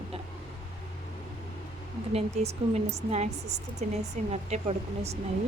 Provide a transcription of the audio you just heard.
ఇంక నేను తీసుకుని స్నాక్స్ ఇస్తే తినేసి ఇంక అట్టే పడుకునేసినాయి.